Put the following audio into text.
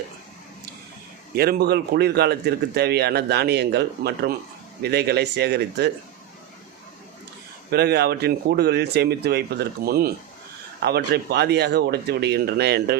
எறும்புகள் குளிர்காலத்திற்கு தேவையான தானியங்கள் மற்றும் விதைகளை சேகரித்து பிறகு அவற்றின் கூடுகளில் சேமித்து வைப்பதற்கு முன் அவற்றை பாதியாக உடைத்து விடுகின்றன என்று.